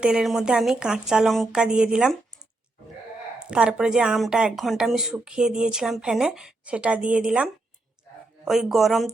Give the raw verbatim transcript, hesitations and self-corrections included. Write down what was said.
তেলের মধ্যে আমি কাঁচা লঙ্কা দিয়ে দিলাম। তারপরে যে আমটা এক ঘন্টা আমি শুকিয়ে দিয়েছিলাম ফ্যানে, সেটা দিয়ে দিলাম। ওই গরম।